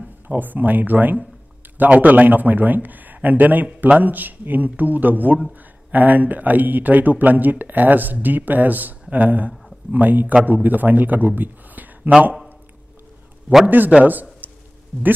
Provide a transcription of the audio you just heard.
Of my drawing, the outer line of my drawing, and then I plunge into the wood and I try to plunge it as deep as my cut would be, the final cut would be. Now what this does, this